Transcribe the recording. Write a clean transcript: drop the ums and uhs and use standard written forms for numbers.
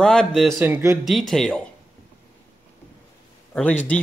Describe this in good detail, or at least